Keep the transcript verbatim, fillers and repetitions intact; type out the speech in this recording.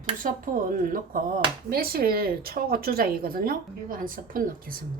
두 스푼 넣고 매실 초고추장이거든요. 이거 한 스푼 넣겠습니다.